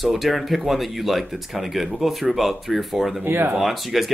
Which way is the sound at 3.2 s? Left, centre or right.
Right.